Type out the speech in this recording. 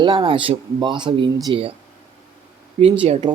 എല്ലാ മാച്ചും Barca win ചെയ്യുക.